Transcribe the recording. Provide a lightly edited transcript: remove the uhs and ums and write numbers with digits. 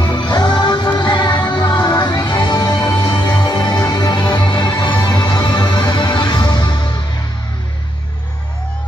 Those memories.